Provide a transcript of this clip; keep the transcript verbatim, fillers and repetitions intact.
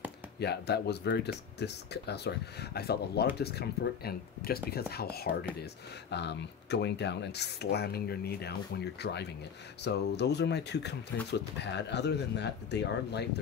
Yeah, that was very dis, dis uh, sorry. I felt a lot of discomfort, and just because how hard it is um, going down and slamming your knee down when you're driving it. So those are my two complaints with the pad. Other than that, they are light.